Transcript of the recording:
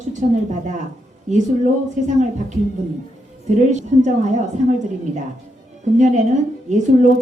추천을 받아 예술로 세상을 바뀐 분들을 선정하여 상을 드립니다. 금년에는 예술로